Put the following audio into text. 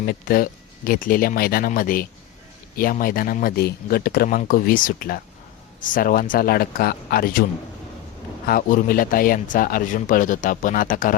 निमित्त घेतलेल्या मैदानामध्ये, या मैदानामध्ये गट क्रमांक 20 सुटला. सर्वांचा लाडका अर्जुन हा उर्मिलाताई यांचा अर्जुन पळत होता, पण आता.